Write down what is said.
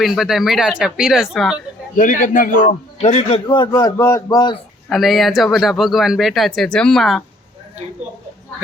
બધા મળ્યા છે પીરસવા. જરીક જ નાખજો, જરીક જ, બસ બસ બસ બસ. અને અહીંયા જો બધા ભગવાન બેઠા છે જમવા.